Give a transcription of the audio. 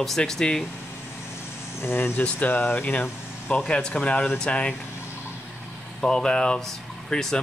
1260, and just, you know, bulkheads coming out of the tank, ball valves, pretty simple.